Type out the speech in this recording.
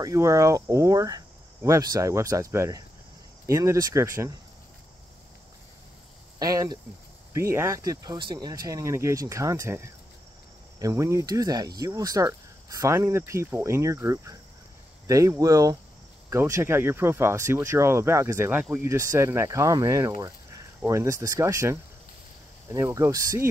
URL or website, website's better, in the description. And be active posting entertaining and engaging content. And when you do that, you will start finding the people in your group. They will go check out your profile, see what you're all about, because they like what you just said in that comment or in this discussion. And they will go see